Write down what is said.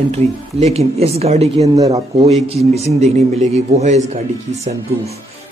Entry. लेकिन इस गाड़ी के अंदर आपको एक चीज़ मिसिंग देखने मिलेगी, वो है इस गाड़ी की सनरूफ।